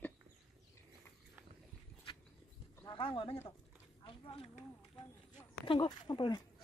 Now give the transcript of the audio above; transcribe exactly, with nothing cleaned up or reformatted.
Tango, apa?